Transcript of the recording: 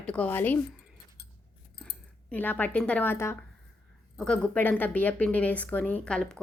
పట్టుకోవాలి. ఇలా పట్టిన తర్వాత ఒక గుప్పెడంత బియ్యపిండి వేసుకొని కలుపుకో.